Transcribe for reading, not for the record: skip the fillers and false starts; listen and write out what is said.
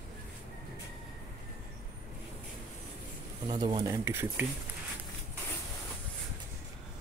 Another one MT-15.